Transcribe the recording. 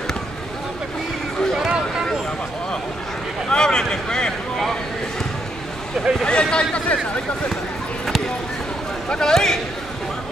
Ábrete, pues. Ahí está César, ahí está César. Sácala ahí.